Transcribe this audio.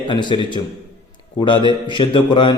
അനുസരിച്ചും കൂടാതെ വിശുദ്ധ ഖുർആൻ.